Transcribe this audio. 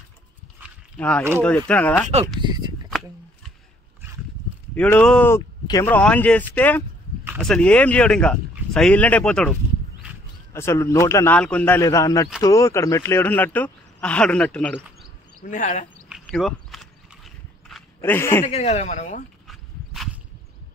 ఏంటో చెప్తున్నా కదా, వీడు కెమెరా ఆన్ చేస్తే అసలు ఏం చేయడు, ఇంకా సైలెంట్ అయిపోతాడు. అసలు నోట్లో నాలుగు ఉందా లేదా అన్నట్టు, ఇక్కడ మెట్లు ఏడున్నట్టు ఆడున్నట్టున్నాడు. ఇగో రే. మనము.